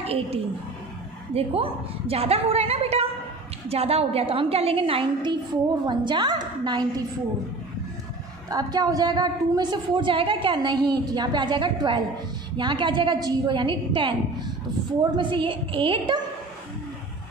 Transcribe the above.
18। देखो ज़्यादा हो रहा है ना बेटा, ज़्यादा हो गया, तो हम क्या लेंगे 94 1 जा 94। तो अब क्या हो जाएगा, 2 में से 4 जाएगा क्या, नहीं, तो यहाँ पे आ जाएगा 12, यहाँ क्या आ जाएगा 0 यानी 10। तो 4 में से ये 8।